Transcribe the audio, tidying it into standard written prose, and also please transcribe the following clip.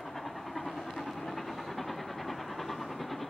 (no speech)